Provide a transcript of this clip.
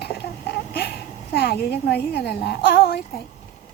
ช้าอยู่จักหน่อยคือกันนั่นล่ะ โอ้ย ตาย